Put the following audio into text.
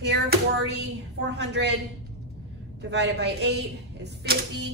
Here, 400 divided by 8 is 50.